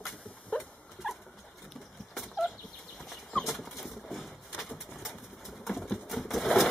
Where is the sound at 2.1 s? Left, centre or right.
Centre.